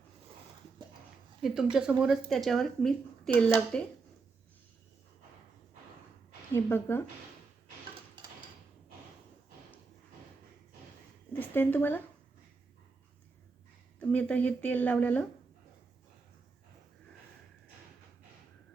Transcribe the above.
हे तुमच्यासमोरच त्याच्यावर मी तेल लावते. हे बघा, दिसतंय ना तुम्हाला? तर मी आता हे तेल लावलेलं.